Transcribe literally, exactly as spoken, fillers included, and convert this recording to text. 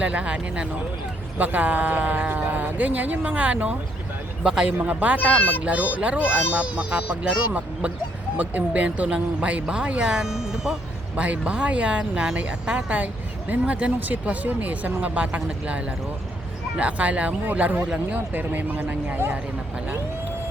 Alalahanin ano, baka ganyan yung mga ano, baka yung mga bata maglaro-laro, ah, ma- makapaglaro, mag, mag, mag-imbento ng bahay-bahayan, ano po, bahay-bahayan, nanay at tatay. May mga ganong sitwasyon eh sa mga batang naglalaro na akala mo laro lang yon pero may mga nangyayari na pala.